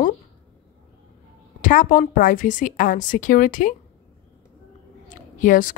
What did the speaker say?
Tap on Privacy and Security. Here